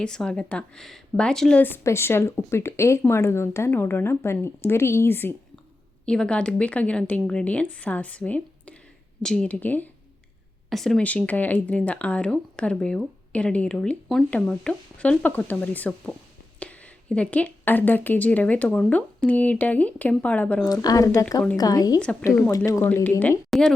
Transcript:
ಸ್ವಾಗತ. Bachelors special ಉಪ್ಪಿಟ್ಟು ಹೇಗೆ ಮಾಡೋದು ಅಂತ ನೋಡೋಣ ಬನ್ನಿ. Very easy. ಇವಾಗ ಅದಕ್ಕೆ ಬೇಕಾಗಿರೋಂಥ ಇಂಗ್ರೀಡಿಯೆಂಟ್ಸ್: ಸಾಸಿವೆ, ಜೀರಿಗೆ, ಹಸಿರು ಮೆಣಸಿನ್ಕಾಯಿ 5ರಿಂದ 6, ಕರಿಬೇವು, 2 ಈರುಳ್ಳಿ, 1 ಟೊಮೊಟೊ, ಸ್ವಲ್ಪ ಕೊತ್ತಂಬರಿ ಸೊಪ್ಪು. ಇದಕ್ಕೆ ಅರ್ಧ ಕೆಜಿ ರವೆ ತೊಗೊಂಡು ನೀಟಾಗಿ ಕೆಂಪಾಳ ಬರೋವರೆಗೂ ಅರ್ಧ ಕಪ್ ಕಾಯಿ ಸಪ್ರೇಟ್ ಮೊದಲೇ ಹುರಿದಿಟ್ಟಿದ್ದೆ. ಈಗ.